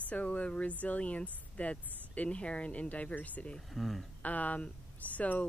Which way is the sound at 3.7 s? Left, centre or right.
Centre.